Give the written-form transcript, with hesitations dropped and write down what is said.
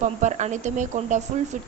Bumper அனைத்துமே கொண்ட full fit.